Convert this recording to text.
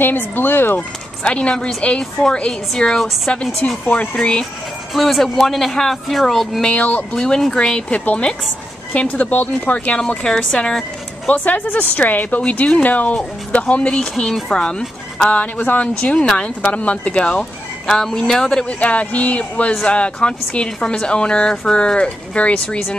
Name is Blue. His ID number is A4807243. Blue is a 1.5-year-old male blue and gray pit bull mix. Came to the Baldwin Park Animal Care Center. Well, it says it's a stray, but we do know the home that he came from, and it was on June 9th, about a month ago. We know that he was confiscated from his owner for various reasons.